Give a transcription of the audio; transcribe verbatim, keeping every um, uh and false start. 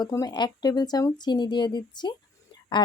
প্রথমে এক টেবিল চামচ চিনি দিয়ে দিচ্ছি। আর